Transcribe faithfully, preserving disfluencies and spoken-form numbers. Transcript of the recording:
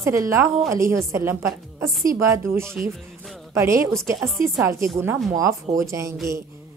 सल्लल्लाहु अलैहि वसल्लम पर अस्सी बार दुरूद शरीफ पढ़े, उसके अस्सी साल के गुनाह मुआफ़ हो जाएंगे।